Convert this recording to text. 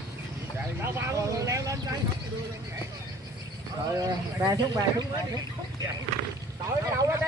Rồi, ba xuống, ba xuống, ba xuống. Đội cái đầu lên.